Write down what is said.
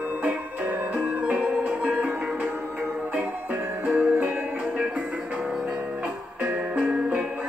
(no speech)